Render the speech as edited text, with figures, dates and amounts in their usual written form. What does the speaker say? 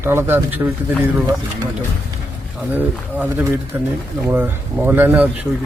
പട്ടാളത്തെ അധിക്ഷേപിക്കുന്ന രീതിയിലുള്ള മാറ്റം, അതിന്റെ പേരിൽ തന്നെ നമ്മൾ മോഹൻലാലിനെ അധിക്ഷേപിക്കുന്ന.